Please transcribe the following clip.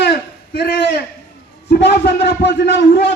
திரு சுபாஷ் சந்திர போஸினால்.